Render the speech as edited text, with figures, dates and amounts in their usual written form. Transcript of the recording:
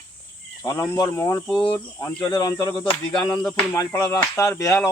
6 নম্বর মোহনপুর অঞ্চলের অন্তর্গত দিগানন্দপুর মাঝপাড়া রাস্তার বেহাল।